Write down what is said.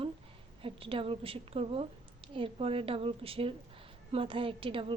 একটি double crochet করব, এরপরে ডাবল ক্রোশের মাথায় একটি ডাবল।